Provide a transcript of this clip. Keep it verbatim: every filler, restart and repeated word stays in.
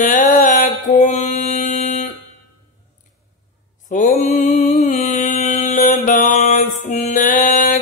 ثم بعثناكم.